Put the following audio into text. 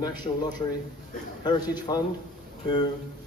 National Lottery Heritage Fund, who